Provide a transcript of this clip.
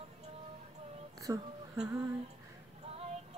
So high.